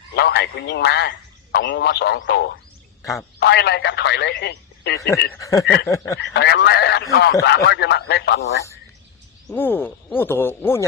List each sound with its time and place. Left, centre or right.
0.1 s a man's voice: left
3.0 s speech: centre
3.4 s speech: left
4.9 s speech: centre
6.1 s speech: left
9.5 s speech: centre